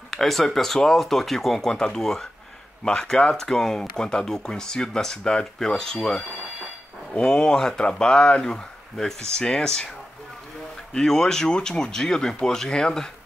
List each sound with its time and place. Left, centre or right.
0.1 s speech: centre
7.2 s speech: centre
10.9 s speech: centre